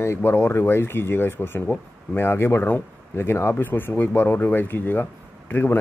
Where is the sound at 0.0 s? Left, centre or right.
Left.